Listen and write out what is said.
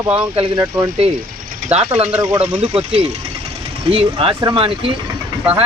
భావం కలిగినటువంటి దాతలందరూ కూడా ముందుకొచ్చి ఈ ఆశ్రమానికి సహాయ.